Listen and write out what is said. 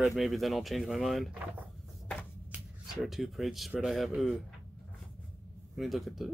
Maybe then I'll change my mind. Is there a 2-page spread I have? Ooh. Let me look at the.